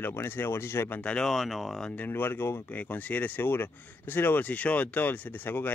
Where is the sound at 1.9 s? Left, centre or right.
Left.